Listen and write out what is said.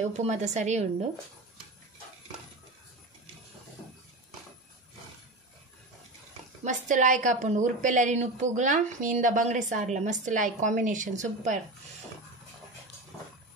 ಉಪ್ಪು ಮಾತ ಸರಿ ಉಂಡು. ಮಸ್ತ್ ಲಾಯ್ಕ್ ಆಪುಂಡು ಉರ್ಪೆಲರಿನ ಉಪ್ಪುಗ್ಲ ಮೀನ್ದ ಬಂಗಡೆ ಸಾರ್ಲ ಮಸ್ತ್ ಲಾಯ್ಕ್ ಕಾಂಬಿನೇಷನ್ ಸೂಪರ್.